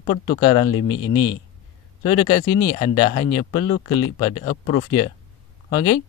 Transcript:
Pertukaran limit ini. So dekat sini anda hanya perlu klik pada approve je. Okey.